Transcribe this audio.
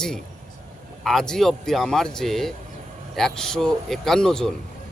আজই অবধি আমার যে 151 জন।